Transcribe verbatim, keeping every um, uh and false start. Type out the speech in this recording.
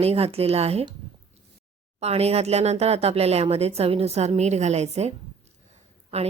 घातलेलं आहे. पाणी घातल्यानंतर आता आपल्याला यामध्ये चवीनुसार मीठ घालायचे आणि.